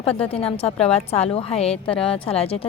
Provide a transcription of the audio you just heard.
पद्धतीने आमचा प्रवास चालू आहे. तर चला, जिथं.